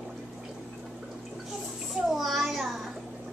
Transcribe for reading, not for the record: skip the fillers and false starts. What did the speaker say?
It's water.